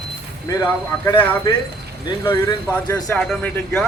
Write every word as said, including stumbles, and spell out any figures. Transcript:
మీరు ఆ- అక్కడే ఆపి దీంట్లో యూరిన్ పాస్ చేస్తే ఆటోమేటిక్గా.